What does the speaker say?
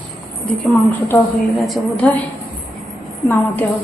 এদিকে মাংসটাও হয়ে গেছে বোধহয়, নামাতে হবে।